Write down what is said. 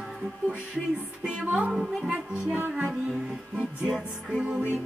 Пушистые волны качали и детской улыбкой.